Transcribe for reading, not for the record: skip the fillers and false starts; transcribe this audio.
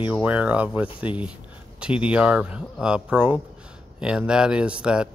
Aware of with the TDR probe, and that is that.